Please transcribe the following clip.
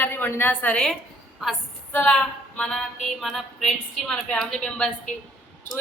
Curry వండినా సరే అస్సలు మనకి, మన ఫ్రెండ్స్కి, మన ఫ్యామిలీ మెంబర్స్కి.